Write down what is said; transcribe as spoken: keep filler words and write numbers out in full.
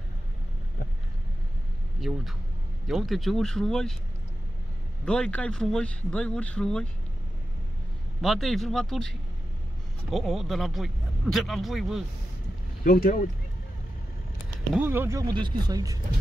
Ia uite, ia uite ce urși frumoși. Doi cai frumoși, doi urși frumoși. Matei, filmat urși. Oh, oh, dă înapoi, dă înapoi, bă. Ia uite, ia uite. Bă, ia geamul deschis aici.